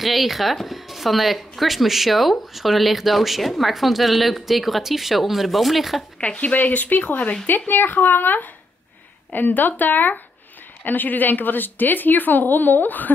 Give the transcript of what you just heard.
Gekregen van de Christmas Show. Het is gewoon een leeg doosje. Maar ik vond het wel een leuk decoratief zo onder de boom liggen. Kijk, hier bij deze spiegel heb ik dit neergehangen. En dat daar. En als jullie denken, wat is dit hier voor rommel?